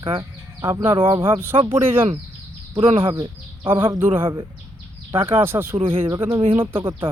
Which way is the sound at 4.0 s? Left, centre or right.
Right.